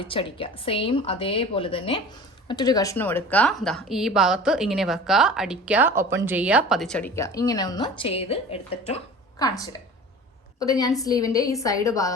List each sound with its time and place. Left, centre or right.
0.0 s a woman's voice: centre